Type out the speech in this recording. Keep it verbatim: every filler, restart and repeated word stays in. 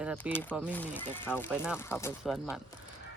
แต่ละปีพอมีมีก็เข้าไปนำเข้าไปสวนมัน.